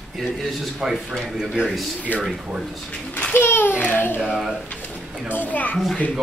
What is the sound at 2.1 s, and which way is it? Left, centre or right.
Speech, left.